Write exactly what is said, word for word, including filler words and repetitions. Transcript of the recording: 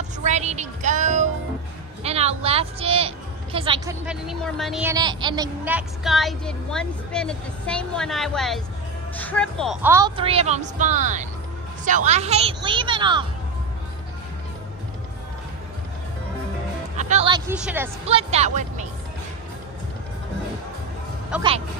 Ready to go, and I left it because I couldn't put any more money in it, and the next guy did one spin at the same one I was. Triple, all three of them spun. So I hate leaving them. I felt like he should have split that with me. Okay.